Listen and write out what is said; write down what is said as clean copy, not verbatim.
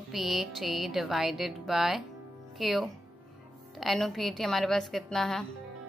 PAT divided by KO। तो NOPAT हमारे पास कितना है?